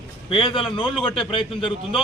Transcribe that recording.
పేదల నోళ్లు కొట్టే ప్రయత్నం జరుగుతుందో.